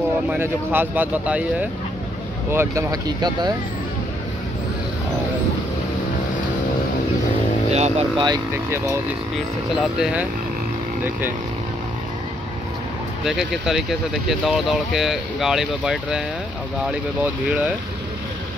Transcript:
मैंने जो ख़ास बात बताई है वो एकदम हकीकत है। और यहाँ पर बाइक देखिए बहुत स्पीड से चलाते हैं। देखें किस तरीके से देखिए दौड़ दौड़ के गाड़ी पे बैठ रहे हैं और गाड़ी पे बहुत भीड़ है।